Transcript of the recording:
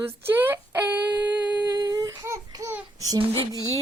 C E. Şimdi değil.